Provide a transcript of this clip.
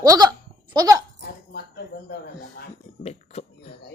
ಹೋಗೋ ಹೋಗೋ. ಬೆಕ್ಕು.